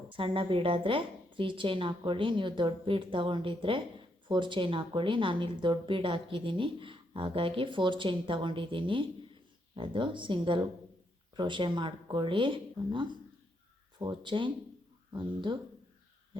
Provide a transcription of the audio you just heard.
ಸಣ್ಣ ಬೀಡಾದರೆ 3 ಚೈನ್ ಹಾಕ್ಕೊಳ್ಳಿ. ನೀವು ದೊಡ್ಡ ಬೀಡ್ ತಗೊಂಡಿದ್ರೆ 4 ಚೈನ್ ಹಾಕ್ಕೊಳ್ಳಿ. ನಾನಿಲ್ಲಿ ದೊಡ್ಡ ಬೀಡ್ ಹಾಕಿದ್ದೀನಿ, ಹಾಗಾಗಿ 4 ಚೈನ್ ತಗೊಂಡಿದ್ದೀನಿ. ಅದು ಸಿಂಗಲ್ ಕ್ರೋಶೆ ಮಾಡ್ಕೊಳ್ಳಿ. ಪುನಃ 4 ಚೈನ್, 1.